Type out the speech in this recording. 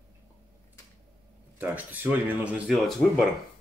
Так что сегодня мне нужно сделать выбор.